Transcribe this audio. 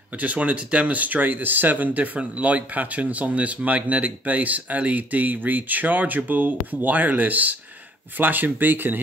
I just wanted to demonstrate the 7 different light patterns on this magnetic base LED rechargeable wireless flashing beacon.